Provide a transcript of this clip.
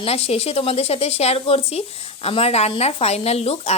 রান্নার শেষে তোমাদের সাথে শেয়ার করছি আমার রান্নার ফাইনাল লুক।